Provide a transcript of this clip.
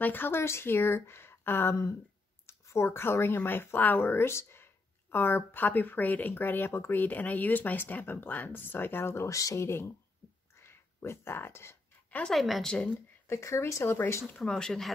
My colors here for coloring in my flowers are Poppy Parade and Granny Apple Green, and I used my Stampin' Blends, so I got a little shading with that. As I mentioned, the Curvii Celebrations promotion had